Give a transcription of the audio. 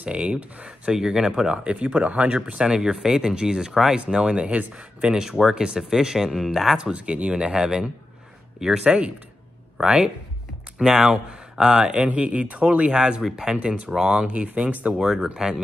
Saved. So you're going to if you put 100% of your faith in Jesus Christ, knowing that his finished work is sufficient and that's what's getting you into heaven, you're saved, right? Now, and he totally has repentance wrong. He thinks the word repent